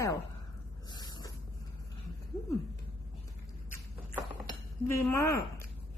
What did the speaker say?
ว ดีมาก